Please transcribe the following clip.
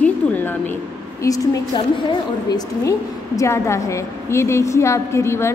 की तुलना में। ईस्ट में कम है और वेस्ट में ज़्यादा है। ये देखिए आपके रिवर।